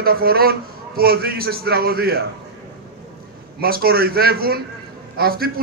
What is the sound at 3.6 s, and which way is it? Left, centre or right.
A man's voice, right.